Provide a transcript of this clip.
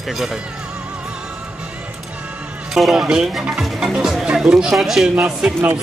Honorowy. Ruszacie na sygnał.